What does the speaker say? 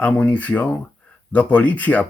Amunicją do policji, a